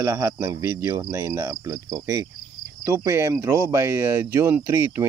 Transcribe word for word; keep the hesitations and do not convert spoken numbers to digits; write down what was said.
Lahat ng video na ina-upload ko. Okay. two P M draw by uh, June three,